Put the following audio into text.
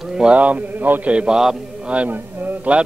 Well, okay, Bob. I'm glad.